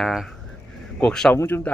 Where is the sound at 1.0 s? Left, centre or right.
Centre.